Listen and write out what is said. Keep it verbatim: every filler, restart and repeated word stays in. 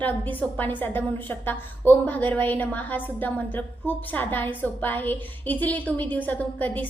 अगदी सोपा आणि साधा म्हणू शकता. ओम भागरवाय नमा हा सुद्धा मंत्र खूप साधा आणि सोपा आहे. इझिली तुम्ही दिवसातून कधी.